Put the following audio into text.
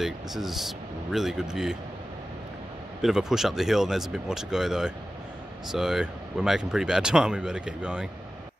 This is a really good view. Bit of a push up the hill and there's a bit more to go though. So we're making pretty bad time, we better keep going.